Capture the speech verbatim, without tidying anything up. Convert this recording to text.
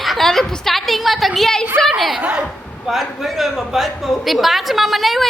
અરે, સ્ટાર્ટિંગમાં તો ગયા હશો ને? પાંચ ભર્યો, એમાં પાંચમાં તે પાંચમાં મને હોય.